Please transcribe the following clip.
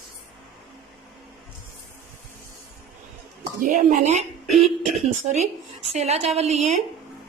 ये मैंने सॉरी सेला चावल लिए हैं।